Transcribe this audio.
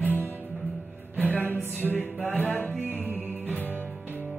La canción es para ti.